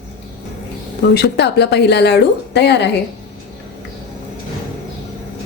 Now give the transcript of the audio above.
पाहू शकता, आपला पहिला लाडू तयार आहे.